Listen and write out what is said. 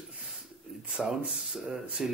It sounds silly.